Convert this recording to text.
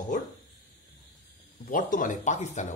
শহর বর্তমানে পাকিস্তানে।